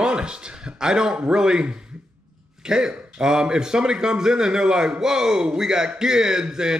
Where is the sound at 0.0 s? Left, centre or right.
Right.